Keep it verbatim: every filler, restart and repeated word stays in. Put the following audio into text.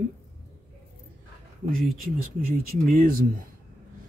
Com jeitinho, mas com jeitinho mesmo.